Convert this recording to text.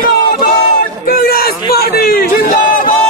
Congress party जिंदाबाद।